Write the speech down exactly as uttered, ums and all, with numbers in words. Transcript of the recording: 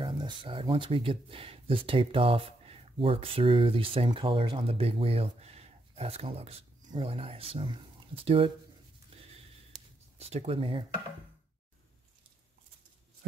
On this side. Once we get this taped off, work through these same colors on the big wheel, that's gonna look really nice. So let's do it. Stick with me here.